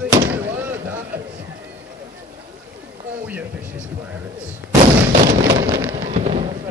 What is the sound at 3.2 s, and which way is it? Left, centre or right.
Speech, centre.